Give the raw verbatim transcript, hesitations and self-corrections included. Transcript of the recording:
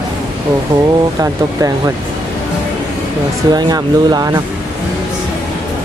โอ้โห การตกแต่งเพิ่น สวยงามหรูหราเนาะ。